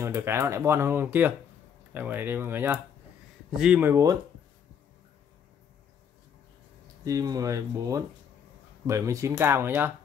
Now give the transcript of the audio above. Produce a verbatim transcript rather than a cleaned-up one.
Nhưng mà được cái nó lại bon hơn con kia. Đây mọi người đi mọi người nhá. J mười bốn, J mười bốn bảy mươi chín k mọi người nhá.